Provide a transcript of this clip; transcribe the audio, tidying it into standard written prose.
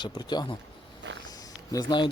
Ще протягну. Не знаю.